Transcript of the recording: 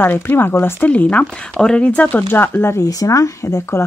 Prima con la stellina ho realizzato già la resina ed eccola.